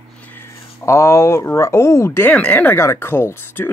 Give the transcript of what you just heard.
All right. Oh, damn, and I got a Colt. Dude,